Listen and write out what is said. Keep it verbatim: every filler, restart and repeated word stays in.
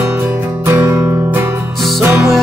Somewhere.